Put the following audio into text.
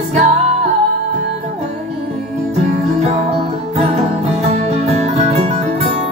Gone away to the North Country.